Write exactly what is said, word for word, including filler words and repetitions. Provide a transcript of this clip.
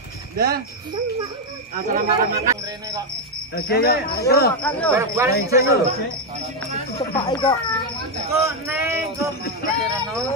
Dah. Acara makan-makan rene kok. Oke, yuk. Ayo. Bareng-bareng iki lho. Cepak kok. Kok neng kok.